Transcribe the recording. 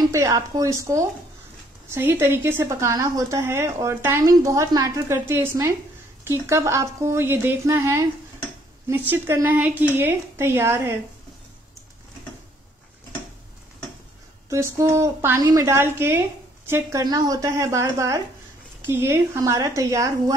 पे आपको इसको सही तरीके से पकाना होता है और टाइमिंग बहुत मैटर करती है इसमें कि कब आपको ये देखना है, निश्चित करना है कि ये तैयार है। तो इसको पानी में डाल के चेक करना होता है बार बार कि ये हमारा तैयार हुआ।